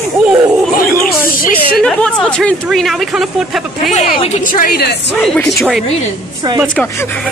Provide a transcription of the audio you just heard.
Oh my gosh. We shouldn't have bought Splatoon 3. Now we can't afford Peppa Pig. Wait, we can trade it. We can trade. Trade. Let's go.